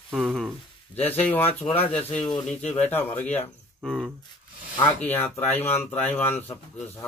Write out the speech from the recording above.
जैसे ही वहाँ छोड़ा, जैसे ही वो नीचे बैठा मर गया। आके यहाँ त्राहिमान त्राहिमान सब।